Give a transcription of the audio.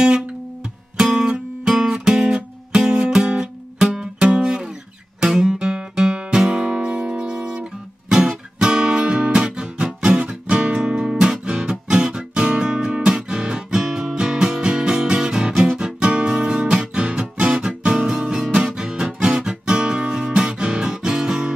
(no speech)